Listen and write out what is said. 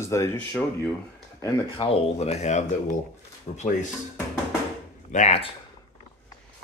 That I just showed you and the cowl that I have that will replace that.